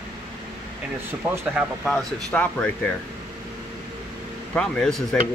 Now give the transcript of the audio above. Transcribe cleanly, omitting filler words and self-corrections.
And it's supposed to have a positive stop right there. Problem is they